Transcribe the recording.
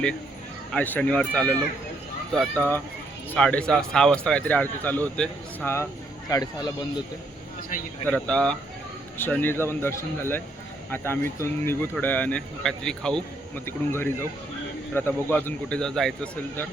आज शनिवार चाललेलो, तो आता 6:30, 6 वाजता काहीतरी आरती चालू होते, 6, 6:30ला बंद होते. तर आता शनीचं पण दर्शन झालं आहे. आता आम्ही इथून निघू थोड्या वेळाने, मग काहीतरी खाऊ, मग तिकडून घरी जाऊ. तर आता बघू अजून कुठे जर जायचं असेल तर.